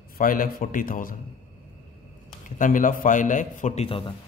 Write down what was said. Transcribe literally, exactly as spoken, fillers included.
Five lakh forty thousand. कितना मिला? Five lakh forty thousand.